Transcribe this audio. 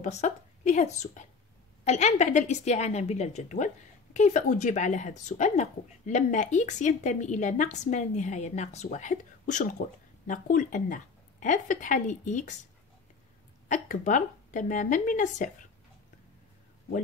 مبسط لهذا السؤال. الآن بعد الاستعانة بالجدول كيف أجيب على هذا السؤال؟ نقول لما x ينتمي إلى ناقص ما لا نهاية ناقص واحد، وش نقول؟ نقول أن f فتحة ل x أكبر تماما من الصفر.